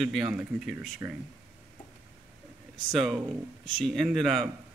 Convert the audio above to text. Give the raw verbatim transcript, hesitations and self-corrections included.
Should be on the computer screen. So she ended up.